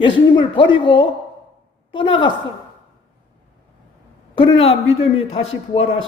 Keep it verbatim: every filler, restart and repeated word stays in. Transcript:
예수님을 버리고 떠나갔어요. 그러나 믿음이 다시 부활하시.